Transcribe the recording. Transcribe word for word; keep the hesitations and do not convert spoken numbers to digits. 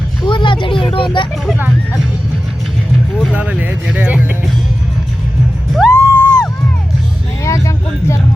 ಕೂದ್ಲ ಜಡಿ ಎರಡು ಒಂದ. ಕೂದ್ಲಲ್ಲಿ ಜಡೆ. ಮೈಯಾಗ ಕುಂತಾರ.